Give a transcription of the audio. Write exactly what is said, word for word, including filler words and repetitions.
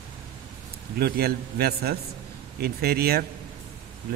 Gluteal vessels, inferior.